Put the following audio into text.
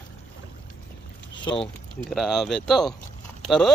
So, grabe to. Pero